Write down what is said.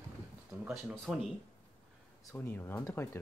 ちょっと昔のソニーのなんて書いてる。